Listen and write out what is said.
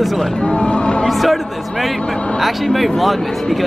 This one. You started this, Merry, actually Merry Vlogmas, because.